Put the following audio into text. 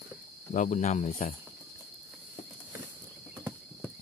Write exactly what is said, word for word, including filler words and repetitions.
บ่าวบุญนำไปใส่